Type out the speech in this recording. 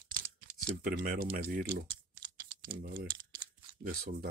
sin primero medirlo, ¿verdad? De soldar.